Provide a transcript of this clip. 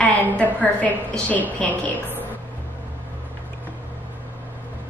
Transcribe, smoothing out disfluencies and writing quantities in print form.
And the perfect shaped pancakes.